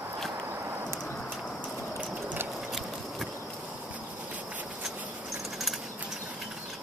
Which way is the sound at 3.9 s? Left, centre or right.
Right.